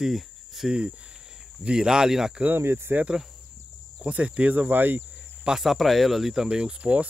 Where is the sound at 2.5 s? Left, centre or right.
Right.